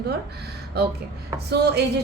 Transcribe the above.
ওকে, so এই যে।